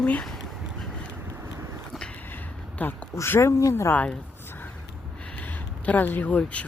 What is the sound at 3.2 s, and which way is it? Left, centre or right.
Speech, left.